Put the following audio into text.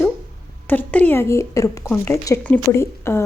ತರ್ತರಿಯಾಗಿ ರುಬ್ಕೊಂಡ್ರೆ ಚಟ್ನಿ ಪುಡಿ.